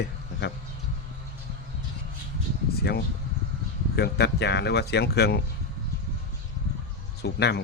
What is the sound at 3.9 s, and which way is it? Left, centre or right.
Speech, left.